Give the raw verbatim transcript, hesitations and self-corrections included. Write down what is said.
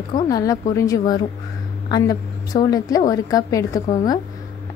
இருக்கும், நல்லா பொரிஞ்சு வரும். அந்த சோளத்தில் ஒரு கப் எடுத்துக்கோங்க.